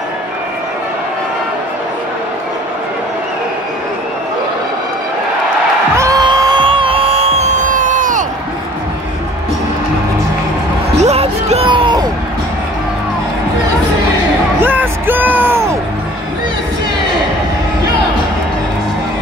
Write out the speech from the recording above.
Let's go! Let's go!